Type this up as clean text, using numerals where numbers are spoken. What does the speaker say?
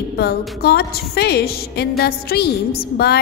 People caught fish in the streams by